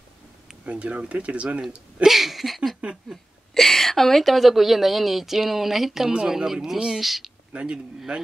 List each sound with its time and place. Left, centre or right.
0.7 s speech: right
2.0 s a woman's voice: centre
2.8 s a sound: centre
3.5 s a woman's voice: centre
7.5 s speech: right